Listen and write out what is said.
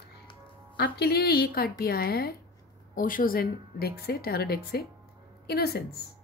आपके लिए ये कार्ड भी आया है ओशो ज़ेन डेक से, टैरो डेक से, इनोसेंस।